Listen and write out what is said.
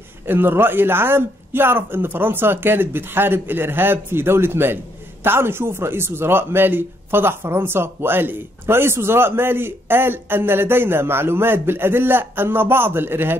ان الرأي العام يعرف ان فرنسا كانت بتحارب الإرهاب في دولة مالي. تعالوا نشوف رئيس وزراء مالي فضح فرنسا وقال إيه. رئيس وزراء مالي قال ان لدينا معلومات بالأدلة ان بعض الإرهابيين.